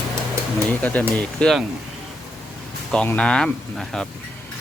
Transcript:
ตรงนี้ก็จะมีเครื่อง กรองน้ำนะครับ